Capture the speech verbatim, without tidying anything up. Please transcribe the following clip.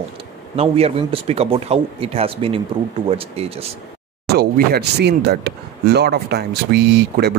Now we are going to speak about how it has been improved towards ages. So we had seen that lot of times we could able